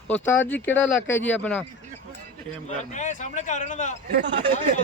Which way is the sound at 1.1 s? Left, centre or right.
Centre.